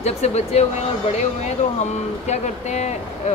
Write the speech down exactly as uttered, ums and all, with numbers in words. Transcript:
जब से बच्चे हुए हैं और बड़े हुए हैं तो हम क्या करते हैं।